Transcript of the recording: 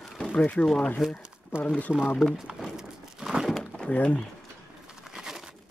Pressure washer. Parang di sumabog. Ayan.